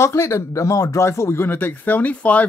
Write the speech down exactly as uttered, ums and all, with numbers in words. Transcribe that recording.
Calculate the amount of dry food. We're going to take seventy-five.